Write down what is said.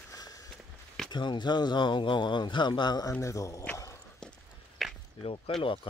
경천섬공원 탐방 안내도. 이리 올까 일로 갈까?